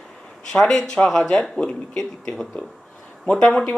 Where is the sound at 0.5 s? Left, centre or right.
Centre.